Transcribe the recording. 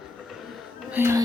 Hey guys.